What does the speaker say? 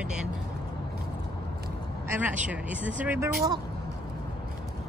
Then I'm not sure. Is this a river walk?